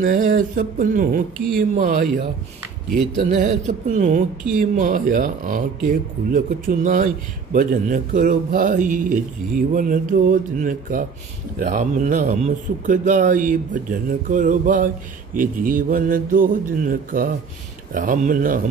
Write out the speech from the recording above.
है सपनों की माया, ये तन है सपनों की माया, आंखें खुल कछु नाई, भजन करो भाई ये जीवन दो दिन का। राम नाम सुखदाई, भजन करो भाई ये जीवन दो दिन का। राम नाम।